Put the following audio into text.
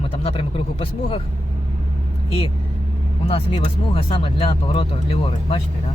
Там напрямок руху по смугах. І у нас ліва смуга саме для повороту ліворуч, бачите, да?